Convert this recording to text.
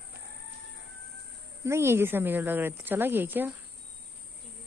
नहीं है जैसा मेरा लग रहा है, तो चला गया क्या?